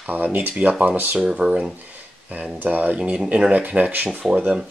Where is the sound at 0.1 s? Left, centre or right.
Right.